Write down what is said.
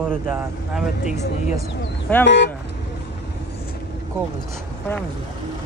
Zo'ridan navbatdagisini egasi qo'yamizmi? Cobalt qo'yamizmi?